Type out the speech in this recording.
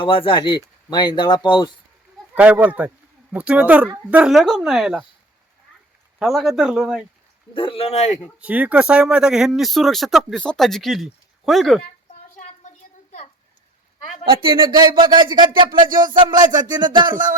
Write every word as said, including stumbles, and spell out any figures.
हवा झाली, महिंदाला पाऊस. काय बोलताय मग तुम्ही? धर धरलं का नाही याला? ह्याला का धरलं नाही? धरलं नाही. ही कसं आहे माहिती आहे का, ह्यांनी सुरक्षा तपली स्वतःची केली होय ग. अ, तिनं गाय बघायची का त्यापला जीव सांभाळायचा? तिनं दार लावा.